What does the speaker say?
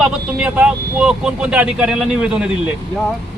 बाबत तुम्ही आता कोणकोणत्या अधिकाऱ्यांना निवेदन दिले? या.